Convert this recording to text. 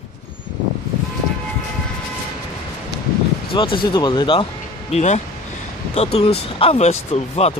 Ceva ce se după, da? Bine? Totuși am văzut foarte.